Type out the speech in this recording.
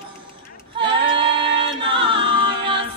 And I.